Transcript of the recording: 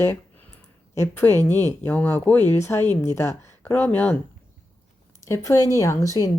Fn이 0하고 1 사이입니다. 그러면 fn이 양수인데.